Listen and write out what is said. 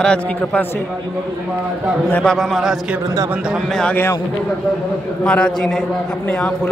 महाराज की कृपा से मैं बाबा महाराज के वृंदावन धाम में आ गया हूँ। महाराज जी ने अपने आप।